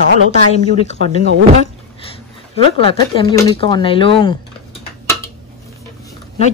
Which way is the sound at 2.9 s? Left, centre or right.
Centre.